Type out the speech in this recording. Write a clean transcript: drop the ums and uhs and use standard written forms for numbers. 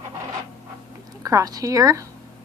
Across here.